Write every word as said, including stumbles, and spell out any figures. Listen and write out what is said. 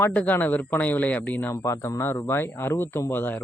மாட்டுக்கான விற்பனை விலை அப்படின்னு நாம் பார்த்தோம்னா ரூபாய் அறுபத்தொம்போதாயிரம்.